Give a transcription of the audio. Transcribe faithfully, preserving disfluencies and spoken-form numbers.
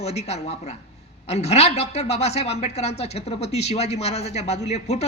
अधिकार वापरा. आणि घरात डॉक्टर बाबासाहेब आंबेडकरांचा, छत्रपती शिवाजी महाराजाच्या बाजूला एक फोटो.